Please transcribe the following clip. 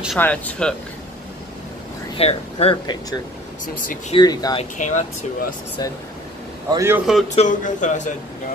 Trying to took her picture. Some security guy came up to us and said, "Are you a hotel guest?" And I said, "No."